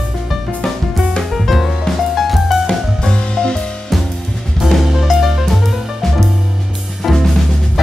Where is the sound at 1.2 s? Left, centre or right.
Centre.